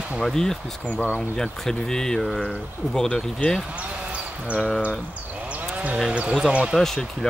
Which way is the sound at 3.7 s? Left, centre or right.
Right.